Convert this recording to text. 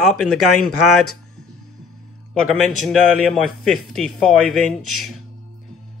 Up in the gamepad, like I mentioned earlier, my 55-inch.